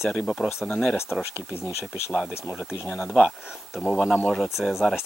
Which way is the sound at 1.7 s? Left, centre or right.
Left.